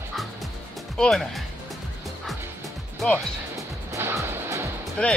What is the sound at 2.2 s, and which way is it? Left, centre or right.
Music, centre.